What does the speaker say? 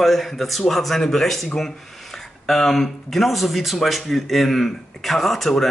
Dazu, hat seine Berechtigung. Genauso wie zum Beispiel im Karate oder